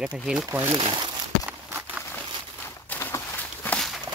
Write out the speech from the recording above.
แล้วก็เห็นควายมันอีก